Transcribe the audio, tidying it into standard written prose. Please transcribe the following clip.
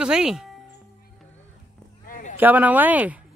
तो सही क्या बना हुआ है?